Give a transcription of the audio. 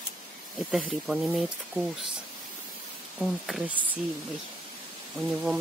Это гриб, он имеет вкус. Он красивый. У него